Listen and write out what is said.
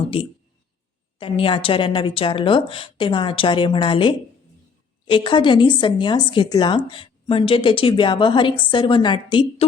होती. त्यांनी आचार्यांना विचारलं तेव्हा आचार्य म्हणाले, एखाद्यानी संन्यास घेतला म्हणजे त्याची व्यावहारिक सर्व नाती.